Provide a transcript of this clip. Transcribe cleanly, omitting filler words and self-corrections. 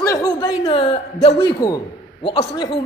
أصلحوا بين ذويكم وأصلحوا.